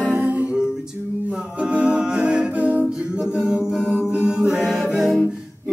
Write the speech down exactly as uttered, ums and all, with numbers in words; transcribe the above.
Hurry to my blue heaven.